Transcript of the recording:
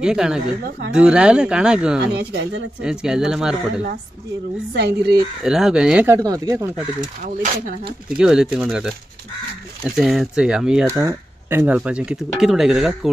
घे काणाक दुरायले काणाक हेच घायले जाल्यार मार पडले. राव हें काट कोण तुगे कोण काट तुगे उलयता तें कोण काट. चय आमी आतां हें घालपाचें कितें कितें म्हणटा ताका.